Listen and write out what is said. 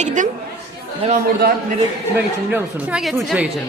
Gidim. Hemen buradan nereye, kime geçelim biliyor musunuz? Kime geçelim? Tuğçe'ye geçelim.